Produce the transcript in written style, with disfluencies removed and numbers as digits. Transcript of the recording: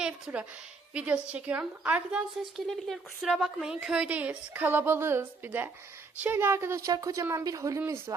Ev turu videosu çekiyorum. Arkadan ses gelebilir, kusura bakmayın. Köydeyiz, kalabalığız bir de. Şöyle arkadaşlar, kocaman bir holümüz var.